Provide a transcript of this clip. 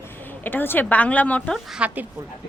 এটা হচ্ছে বাংলা মোটর হাতিরপুল।